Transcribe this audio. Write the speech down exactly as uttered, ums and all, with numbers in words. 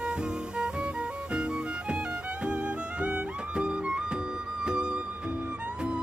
(no speech)